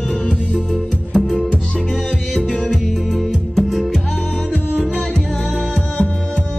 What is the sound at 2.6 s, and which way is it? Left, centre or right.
Music, centre.